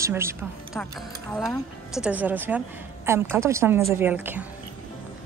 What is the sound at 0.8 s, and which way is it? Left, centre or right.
Speech, centre.